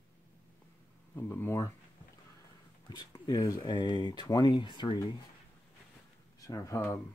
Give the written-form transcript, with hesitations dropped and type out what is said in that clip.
A little bit more, which is a 23 center of hub.